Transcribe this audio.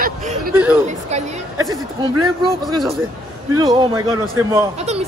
Bijou. L'escalier. Est-ce que tu tremblais, bro? Parce que genre, Bijou, oh my god, c'était mort. Attends, mais.